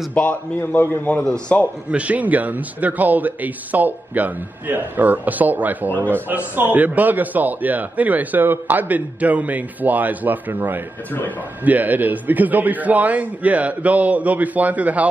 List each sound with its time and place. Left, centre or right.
0.1 s a man's voice: left
1.2 s a man's voice: centre
1.9 s a man's voice: centre